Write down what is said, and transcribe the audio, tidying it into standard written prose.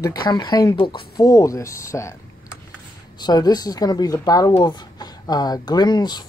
The campaign book for this set. So this is going to be the Battle of Glymm's